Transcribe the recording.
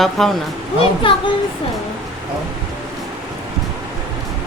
খাও না। চকলেট। খাও।